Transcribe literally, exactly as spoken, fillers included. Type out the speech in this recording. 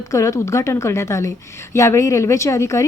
करत उद्घाटन करण्यात आले. यावेळी रेल्वेचे अधिकारी.